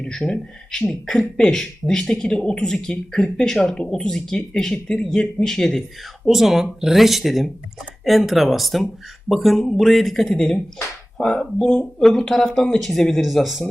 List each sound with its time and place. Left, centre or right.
0.0 s a man's voice: centre
6.2 s a man's voice: centre
11.9 s a man's voice: centre